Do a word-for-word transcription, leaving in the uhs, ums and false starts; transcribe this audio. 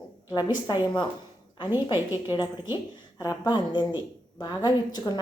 లభిస్తాయేమో అని పైకెక్కేటప్పటికి రబ్బ అందింది. బాగా విచ్చుకున్న.